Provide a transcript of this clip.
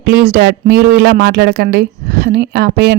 Please dad, మీరు ఇలా మాట్లాడకండి అని ఆపేయండి.